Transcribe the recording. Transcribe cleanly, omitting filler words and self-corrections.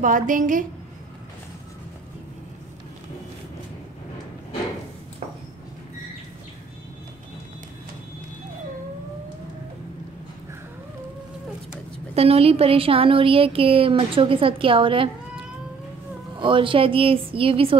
बाद देंगे। तनोली परेशान हो रही है कि मच्छरों के साथ क्या हो रहा है, और शायद ये भी सोच।